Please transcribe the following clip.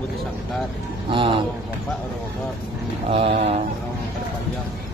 Sangkat. Bapak orang Bapak, orang Padang Panjang.